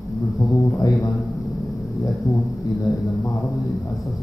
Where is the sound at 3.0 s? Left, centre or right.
Left.